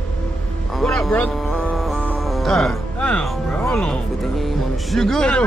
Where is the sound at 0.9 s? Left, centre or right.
Centre.